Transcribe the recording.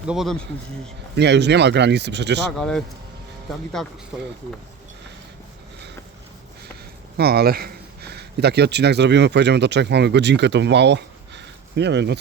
Dowodem się musisz. Nie, już nie ma granicy przecież. Tak, ale tak i tak stoją tu. No ale i taki odcinek zrobimy, pojedziemy do Czech, mamy godzinkę, to mało. Nie wiem, no.